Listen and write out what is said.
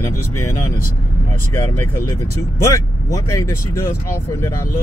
And I'm just being honest. She got to make her living too. But one thing that she does offer and that I love.